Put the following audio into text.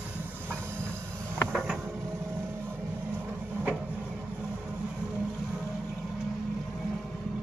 (no speech)